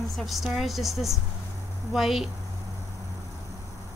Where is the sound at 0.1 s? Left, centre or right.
Centre.